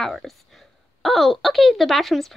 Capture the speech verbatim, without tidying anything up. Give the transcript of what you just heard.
Hours. Oh, okay, the bathroom's